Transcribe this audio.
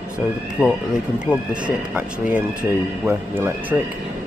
So they can plug the ship actually into the electric.